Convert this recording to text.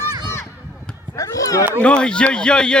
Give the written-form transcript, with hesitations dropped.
Ай-яй-яй.